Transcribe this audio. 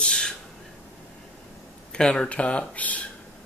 Countertops.